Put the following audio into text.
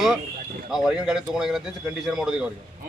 ನಾವು ಹೊರಗಿನ ಗಾಡಿ ತೊಗೊಂಡಂಗಿಲ್ಲ ಅಂತ ಕಂಡೀಷನ್ ಮಾಡೋದು ಈಗ ಅವ್ರಿಗೆ.